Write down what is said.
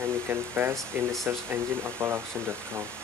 And you can paste in the search engine of allauction.com.